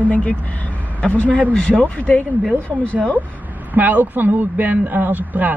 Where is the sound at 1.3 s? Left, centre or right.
Right.